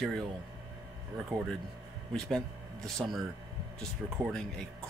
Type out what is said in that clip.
Material recorded. We spent the summer just recording a